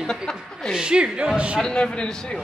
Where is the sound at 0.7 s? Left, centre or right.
Centre.